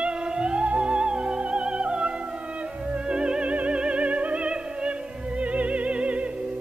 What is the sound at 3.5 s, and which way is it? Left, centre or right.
Music, right.